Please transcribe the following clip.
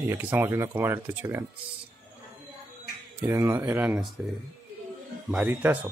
Y aquí estamos viendo cómo era el techo de antes. Eran varitas o